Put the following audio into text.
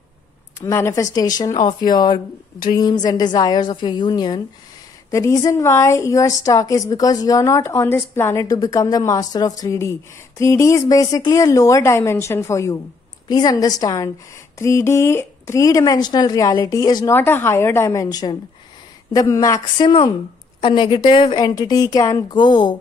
manifestation of your dreams and desires of your union. The reason why you are stuck is because you are not on this planet to become the master of 3D. 3D is basically a lower dimension for you. Please understand, 3D, three-dimensional reality is not a higher dimension. The maximum a negative entity can go